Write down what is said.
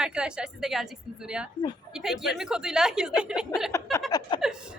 Arkadaşlar, siz de geleceksiniz oraya. İpek 20 koduyla %20 indirim.